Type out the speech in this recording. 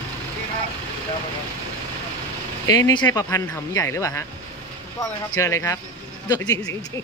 เอ๊ะนี่ใช่ประพันธ์หำใหญ่หรือเปล่าฮะ ถูกต้องเลยครับ เชิญเลยครับตัวจริงจริง